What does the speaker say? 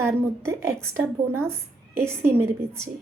তার মধ্যে extra bonus এই সিমের বিচি।